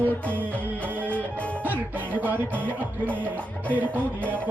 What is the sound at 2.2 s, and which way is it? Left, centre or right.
Music, right.